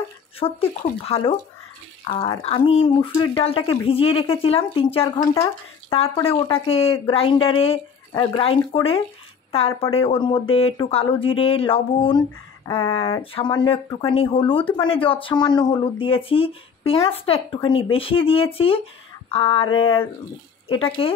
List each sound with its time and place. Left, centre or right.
0.4 s speech: left